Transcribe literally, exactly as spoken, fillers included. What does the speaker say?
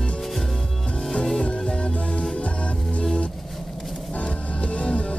We'll never have to. In the